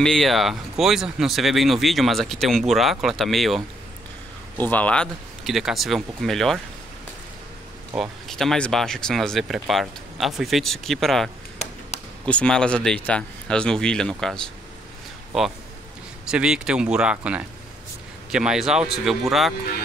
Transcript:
Meia coisa, não se vê bem no vídeo, mas aqui tem um buraco, ela tá meio ovalada. Aqui de cá se vê um pouco melhor. Ó, aqui tá mais baixa que são as de pré-parto. Ah, foi feito isso aqui para acostumar elas a deitar, as novilhas no caso. Ó, você vê que tem um buraco, né? Aqui é mais alto, você vê o buraco.